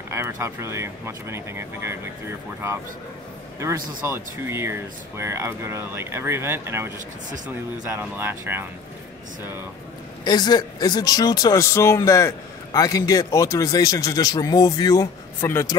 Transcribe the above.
I ever topped really much of anything. I think I had like 3 or 4 tops. There was a solid 2 years where I would go to like every event and I would just consistently lose out on the last round. So, is it true to assume that I can get authorization to just remove you from the